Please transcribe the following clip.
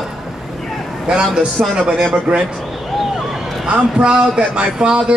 That I'm the son of an immigrant. I'm proud that my father